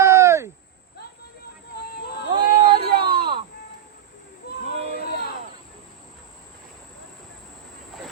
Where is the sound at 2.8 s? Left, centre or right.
Right.